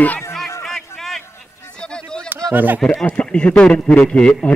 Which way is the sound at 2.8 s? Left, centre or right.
Centre.